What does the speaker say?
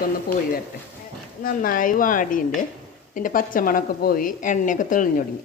ഒന്ന് പോയി വരട്ടെ. നന്നായി വാടിയുണ്ട്. ഇതിന്റെ പച്ചമണമൊക്കെ പോയി എണ്ണയൊക്കെ തെളിഞ്ഞു തുടങ്ങി.